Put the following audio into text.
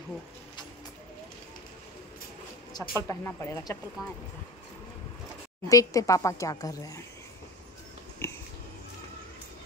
हो। चप्पल पहनना पड़ेगा, चप्पल कहाँ है मेरा? देखते पापा क्या कर रहे हैं।